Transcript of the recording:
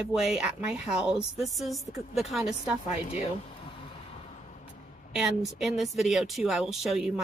Driveway at my house. This is the kind of stuff I do. And in this video too, I will show you